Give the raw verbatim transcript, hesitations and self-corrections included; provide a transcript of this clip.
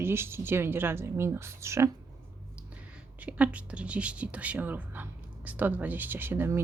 trzydzieści dziewięć razy minus trzy, czyli A czterdzieści to się równa sto dwadzieścia siedem.